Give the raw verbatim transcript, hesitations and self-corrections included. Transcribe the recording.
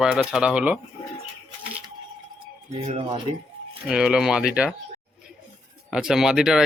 পায়রাটা ছাড়া হলো। এই হলো মাদি। এই হলো মাদিটা। আচ্ছা, মাদিটার।